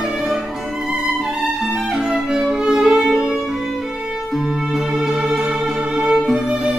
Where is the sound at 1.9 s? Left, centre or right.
Centre.